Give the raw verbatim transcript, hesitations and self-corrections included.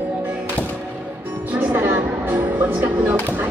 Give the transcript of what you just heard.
ましたらお近くの。